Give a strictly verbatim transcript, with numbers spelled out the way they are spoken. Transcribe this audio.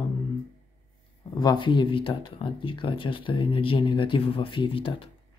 va fi evitată, adică această energie negativă va fi evitată.